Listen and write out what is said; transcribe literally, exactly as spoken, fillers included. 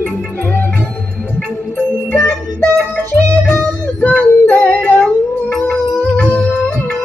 सत्यं शिवं सुन्दरम्।